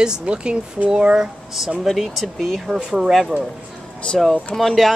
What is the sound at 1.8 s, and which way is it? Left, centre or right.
Speech, centre.